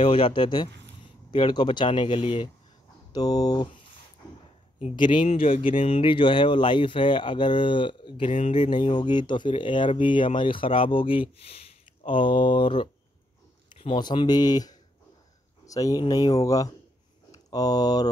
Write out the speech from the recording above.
हो जाते थे पेड़ को बचाने के लिए। तो ग्रीनरी जो है वो लाइफ है। अगर ग्रीनरी नहीं होगी तो फिर एयर भी हमारी ख़राब होगी और मौसम भी सही नहीं होगा। और।